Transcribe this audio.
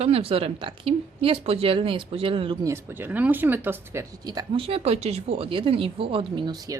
Wzorem takim jest podzielny lub nie jest podzielny. Musimy to stwierdzić. I tak, musimy policzyć w od 1 i w od minus 1.